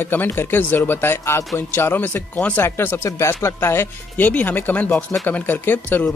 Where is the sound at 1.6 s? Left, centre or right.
Left.